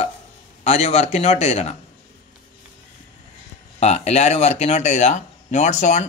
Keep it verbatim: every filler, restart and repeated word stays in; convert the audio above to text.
ആദ്യം working not എഴുതണം. ആ എല്ലാവരും വർക്കിംഗ് not എഴുതാം. Notes on.